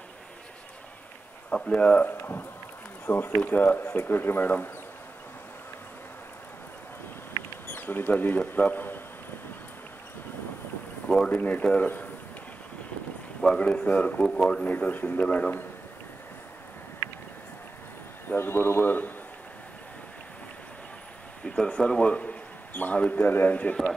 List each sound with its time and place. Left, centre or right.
1.5 s speech: centre
2.0 s speech: left
7.6 s speech: left
11.1 s speech: centre
11.3 s speech: left
13.4 s speech: centre
18.3 s speech: left
21.5 s speech: centre